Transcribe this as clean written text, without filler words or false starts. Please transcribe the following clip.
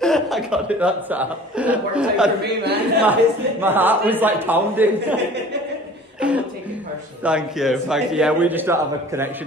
I got it that time. That worked out for me, man. My heart was like pounding. I won't take it personally. Thank you, thank you. Yeah, we just don't have a connection.